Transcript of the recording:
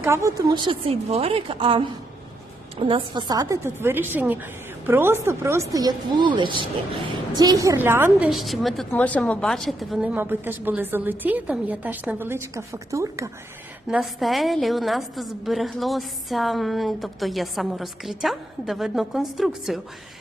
Цікаво, тому що цей дворик, а у нас фасади тут вирішені просто-просто як вуличні. Ті гірлянди, що ми тут можемо бачити, вони, мабуть, теж були золоті. Там є теж невеличка фактурка на стелі. У нас тут збереглося, тобто є саморозкриття, де видно конструкцію.